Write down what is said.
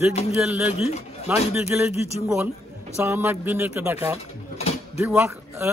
Dégg ngeen léegi, maa ngi dégg léegi ci ngoon sama mag bi nekk Dakar di wax.